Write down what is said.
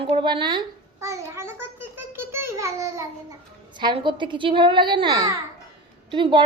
করবা না? স্নান করতে তো কিছুই ভালো লাগে না। স্নান করতে কিছুই ভালো লাগে না? তুমি বড়।